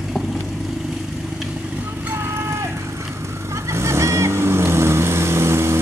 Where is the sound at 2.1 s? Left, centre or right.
Right.